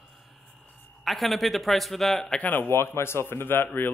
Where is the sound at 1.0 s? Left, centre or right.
Centre.